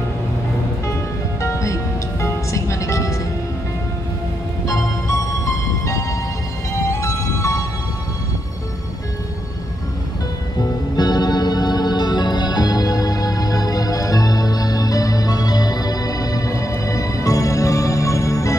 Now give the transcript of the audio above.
喂，升翻啲 key 先。